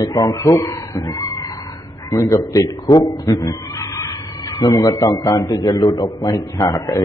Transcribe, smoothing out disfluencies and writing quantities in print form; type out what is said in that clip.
กองทุกข์ เหมือนกับติดคุก แล้วมันก็ต้องการที่จะหลุดออกไปจากไอ้